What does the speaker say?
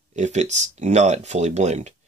if it's not fully bloomed.